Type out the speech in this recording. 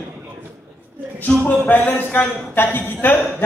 Cuba balancekan kaki kita.